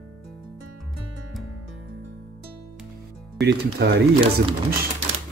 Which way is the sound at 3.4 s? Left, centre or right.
Right.